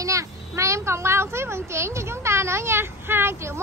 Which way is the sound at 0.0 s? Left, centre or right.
Centre.